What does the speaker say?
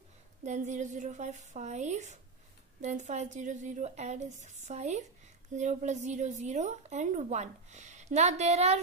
Then 0 0 5 5, then 5 0 0 add is 5, 0 plus 0 0 and 1. Now there are